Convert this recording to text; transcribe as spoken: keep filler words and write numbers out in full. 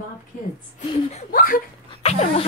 Kids. What? I don't know.